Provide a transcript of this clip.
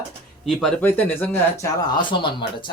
ఈ పరుపు అయితే నిజంగా చాలా ఆసమ్ అనమాట.